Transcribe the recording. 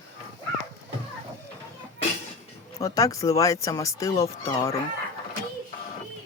Отак зливається мастило в тару.